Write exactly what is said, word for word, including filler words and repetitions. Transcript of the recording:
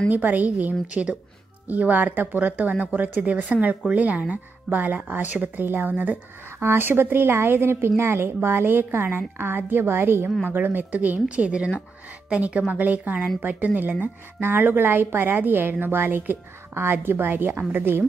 നന്ദി പറയുകയും ചെയ്തു. ഈ വാർത്ത പുറത്തു വന്ന കുറച്ച് ദിവസങ്ങൾക്കുള്ളിലാണ് ബാല ആശുപത്രിയിലാവുന്നത്. ആശുപത്രിയിലായതിനു പിന്നാലെ ബാലയെ കാണാൻ ആദ്യ ഭാര്യയും മകളും എത്തുകയും ചെയ്തിരുന്നു. തനിക്ക് മകളെ കാണാൻ പറ്റുന്നില്ലെന്ന് നാളുകളായി പരാതിയായിരുന്നു ബാലയ്ക്ക്. ആദ്യ ഭാര്യ അമൃതയും.